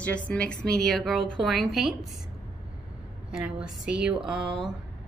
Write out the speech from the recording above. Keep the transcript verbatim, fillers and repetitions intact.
Just Mixed Media Girl Pouring Paints, and I will see you all.